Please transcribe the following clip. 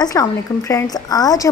अस्सलाम वालेकुम फ्रेंड्स, आज।